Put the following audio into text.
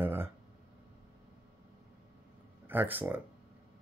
Excellent.